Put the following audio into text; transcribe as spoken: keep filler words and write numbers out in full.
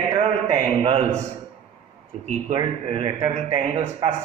Angles, क्योंकि equilateral triangles का।